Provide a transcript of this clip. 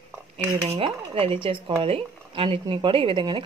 ఈ విధంగా రెడీ చేసుకోవాలి. అన్నిటినీ కూడా ఈ విధంగానే.